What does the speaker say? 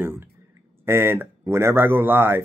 And whenever I go live,